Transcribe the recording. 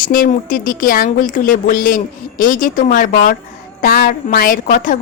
কৃষ্ণের মূর্তির দিকে আঙ্গুল তুলে বললেন, এই যে তোমার বর। তার মায়ের কথা।